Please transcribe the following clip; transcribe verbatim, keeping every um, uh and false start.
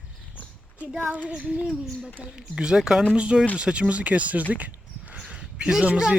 Kedi avlayabilir miyim bakalım. Güzel, karnımız doydu. Saçımızı kestirdik. Pizzamızı.